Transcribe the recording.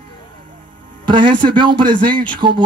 Para receber um presente como